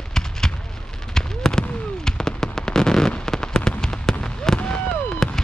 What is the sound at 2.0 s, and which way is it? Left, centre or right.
Fireworks, centre.